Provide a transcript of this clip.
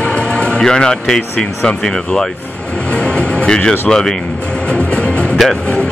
You're not tasting something of life. You're just loving death.